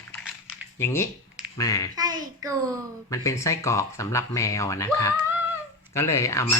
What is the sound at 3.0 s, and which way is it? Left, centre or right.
Speech, centre.